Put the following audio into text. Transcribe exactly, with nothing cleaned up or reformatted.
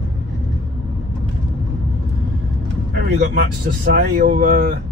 I haven't really got much to say or uh,